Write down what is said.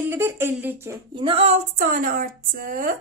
51, 52. Yine 6 tane arttı.